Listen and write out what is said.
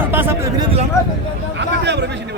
পাঁচ আপনি ফিরে দিলাম, আপনি বেশি নেবেন।